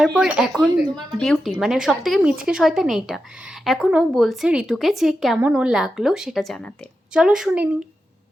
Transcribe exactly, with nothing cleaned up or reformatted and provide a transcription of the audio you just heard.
তারপর এখন বিউটি, মানে সব থেকে মিচকে শয়তান এইটা, এখন ও বলছে ঋতুকে যে কেমন ও লাগলো সেটা জানাতে। চলো শুনে নি।